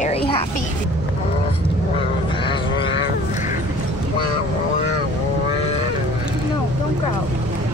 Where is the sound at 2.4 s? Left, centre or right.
Centre.